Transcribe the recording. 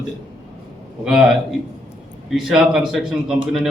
ఒక Isha construction company.